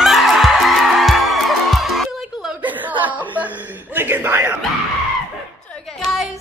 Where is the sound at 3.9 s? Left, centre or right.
Right.